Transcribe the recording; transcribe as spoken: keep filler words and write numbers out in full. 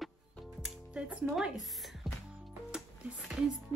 That's nice. This is